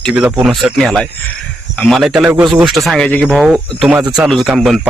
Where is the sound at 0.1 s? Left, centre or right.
Right.